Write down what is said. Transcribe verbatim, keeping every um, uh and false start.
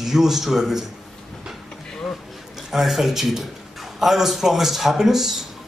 Used to everything. And I felt cheated. I was promised happiness.